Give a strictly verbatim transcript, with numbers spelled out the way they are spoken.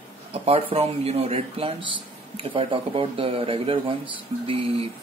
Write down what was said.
Apart from you know red plants, if I talk about the regular ones, the